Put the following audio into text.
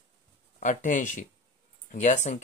88 या संख्येत.